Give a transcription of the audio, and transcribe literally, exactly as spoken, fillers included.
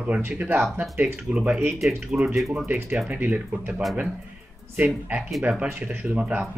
করেন, সেক্ষেত্রে আপনার টেক্সটগুলো বা এই টেক্সটগুলোর যে কোনো টেক্সটই আপনি ডিলিট করতে পারবেন। সেম একই ব্যাপার, সেটা শুধুমাত্র আপনার।